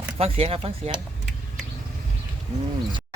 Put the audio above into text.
ฟังเสียงครับฟังเสียง